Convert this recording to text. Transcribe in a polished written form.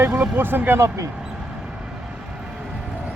এগুলো পড়ছেন কেন আপনি?